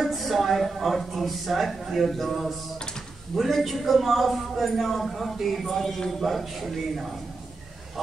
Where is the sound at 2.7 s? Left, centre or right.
Centre.